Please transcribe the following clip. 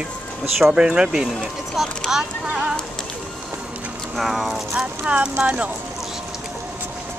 With strawberry and red bean in it. It's called Ata. Oh. Atamano.